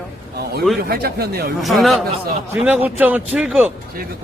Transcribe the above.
얼굴이 활짝 폈네요. 얼굴이 활짝 폈어. 진화구청 7급. 7급.